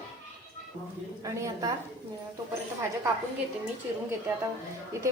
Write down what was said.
आणि आता तोपर्यंत भाज्या कापून घेते मी, चिरून घेते. आता इथे.